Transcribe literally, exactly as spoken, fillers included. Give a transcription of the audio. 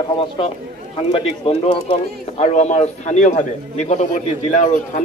সমস্ত সাংবাদিক বন্ধুসকল আৰু আমাৰ স্থানীয়ভাৱে নিকটৱৰ্তী জিলা আৰু।